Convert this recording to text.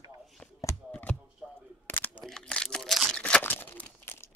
No, it was Coach Charlie. You know, he drew it up, and it was.